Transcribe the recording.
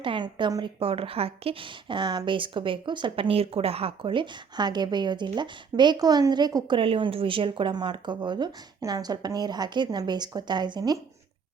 And turmeric powder ಹಾಕಿ ಬೇಯಿಸ್ಕೋಬೇಕು. ಸ್ವಲ್ಪ ನೀರು ಕೂಡ ಹಾಕ್ಕೊಳ್ಳಿ, ಹಾಗೆ ಬೇಯೋದಿಲ್ಲ. ಬೇಕು ಅಂದರೆ ಕುಕ್ಕರಲ್ಲಿ ಒಂದು ವಿಷಲ್ ಕೂಡ ಮಾಡ್ಕೋಬೋದು. ನಾನು ಸ್ವಲ್ಪ ನೀರು ಹಾಕಿ ಇದನ್ನ ಬೇಯಿಸ್ಕೊತಾ ಇದ್ದೀನಿ.